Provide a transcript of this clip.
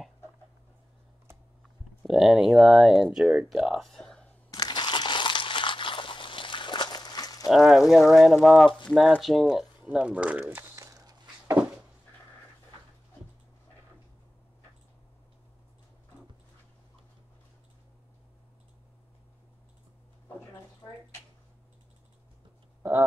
Then Eli and Jared Goff. All right, we got a random off matching numbers. What's your next break?